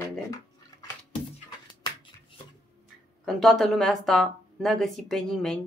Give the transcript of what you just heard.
Că în toată lumea asta n-a găsit pe nimeni.